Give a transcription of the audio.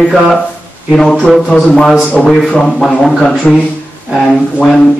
America, 12,000 miles away from my own country, and when